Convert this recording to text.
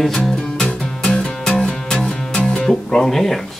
Oh, wrong hand.